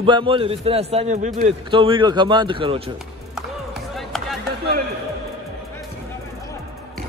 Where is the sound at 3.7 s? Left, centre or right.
Centre.